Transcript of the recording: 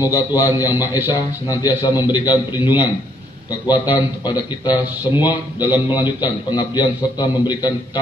Semoga Tuhan Yang Maha Esa senantiasa memberikan perlindungan, kekuatan kepada kita semua dalam melanjutkan pengabdian serta memberikan.